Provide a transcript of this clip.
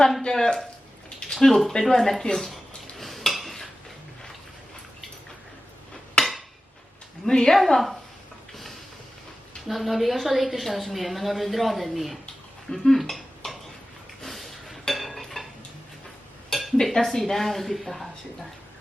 ฟันจะหลุดไปด้วยแมทธิว Mye eller? Når du gjør så, det ikke kjennes så mye, men når du drar det mye. Bytta sida, bytta här sida.